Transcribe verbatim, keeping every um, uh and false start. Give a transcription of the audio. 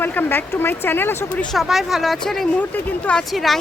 Welcome back to my channel. আশা করি সবাই ভালো আছেন। এই মুহূর্তে কিন্তু আছি।